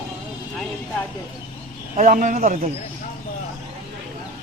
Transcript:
এই আমরা এনে দাঁড়িয়ে থাকি।